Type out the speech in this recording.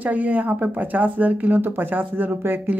चाहिए यहाँ पे 50,000 किलो तो 50,000 रुपये के।